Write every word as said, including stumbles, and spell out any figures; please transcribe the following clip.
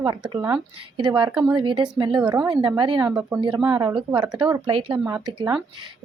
வறுத்துக்கலாம். இது வறுக்கும் போது வீடே ஸ்மெல்லு வரும். இந்த மாதிரி நம்ம பொன்னிறமாக ஆகிற அளவுக்கு வறுத்துட்டு ஒரு பிளேட்டில் மாற்றிக்கலாம்.